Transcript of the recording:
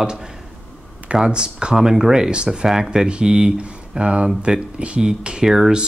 God's common grace, the fact that He cares.